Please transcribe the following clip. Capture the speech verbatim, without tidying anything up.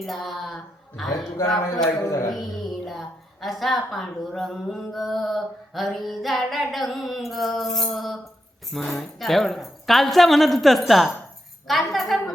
आई बाप सोडीला असा पांडुरंग हरी झाला डंग. मग तेवढं कालचा म्हणत होत असता. कालचा काय?